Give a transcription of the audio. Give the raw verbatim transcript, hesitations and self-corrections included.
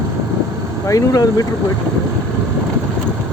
ஐநூறாவது metre போயிட்டுருக்கு.